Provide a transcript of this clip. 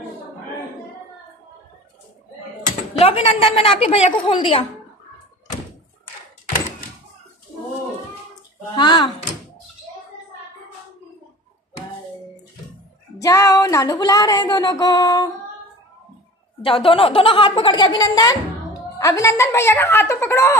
लो अभिनंदन, मैंने आपके भैया को खोल दिया। हाँ जाओ, नानू बुला रहे हैं दोनों को। जाओ दोनों दोनों हाथ पकड़ के। अभिनंदन, अभिनंदन भैया का हाथ तो पकड़ो।